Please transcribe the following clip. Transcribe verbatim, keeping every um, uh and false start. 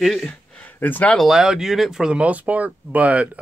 It, it's not a loud unit for the most part, but